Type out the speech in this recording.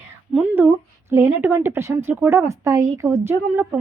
ముందు లేనటువంటి ప్రశంసలు కూడా వస్తాయి. ఇక ఉద్యోగంలో.